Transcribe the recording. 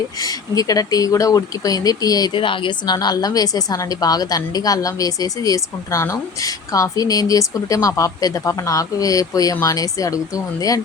ఇంక ఇక్కడ టీ కూడా ఉడికిపోయింది. టీ అయితే తాగేస్తున్నాను. అల్లం వేసేసానండి, బాగా దండిగా అల్లం వేసేసి చేసుకుంటున్నాను కాఫీ. నేను చేసుకుంటుంటే మా పాప, పెద్ద పాప నాకు పోయామా అనేసి అడుగుతూ ఉంది.